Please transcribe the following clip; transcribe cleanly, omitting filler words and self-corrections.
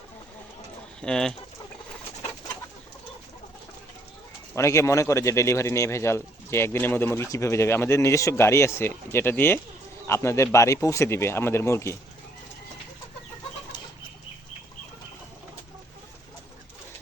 অনেকে মনে করে যে ডেলিভারি নিয়ে ভেজাল, যে একদিনের মধ্যে মুরগি কীভাবে যাবে। আমাদের নিজস্ব গাড়ি আছে, যেটা দিয়ে আপনাদের বাড়ি পৌঁছে দিবে আমাদের মুরগি।